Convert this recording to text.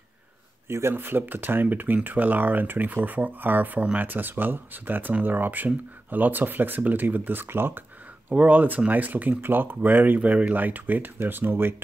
You can flip the time between 12-hour and 24-hour formats as well, so that's another option. Lots of flexibility with this clock. Overall, it's a nice looking clock, very, very lightweight. There's no weight.